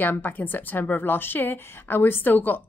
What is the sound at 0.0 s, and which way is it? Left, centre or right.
A woman's voice, left.